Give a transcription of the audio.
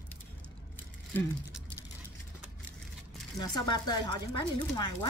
Ừ. Mà sao ba tê họ vẫn bán đi nước ngoài quá.